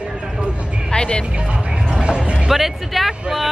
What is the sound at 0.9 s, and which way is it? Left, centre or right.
Music, left.